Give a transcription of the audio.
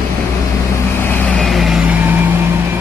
(no speech)